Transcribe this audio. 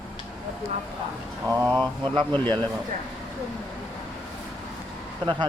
งดรับ อ๋อ งดรับเงินเหรียญเลยเปล่า จ้ะ ช่วงนี้ ธนาคาร